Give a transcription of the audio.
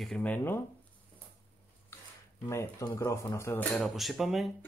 Συγκεκριμένο με το μικρόφωνο αυτό εδώ πέρα, όπως είπαμε.